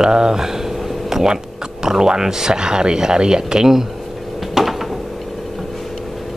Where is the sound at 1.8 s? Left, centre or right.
Right.